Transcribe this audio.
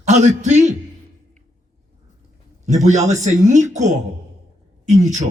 Але ти не боялася нікого і нічого.